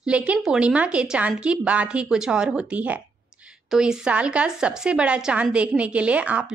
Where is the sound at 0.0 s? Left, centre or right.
Centre.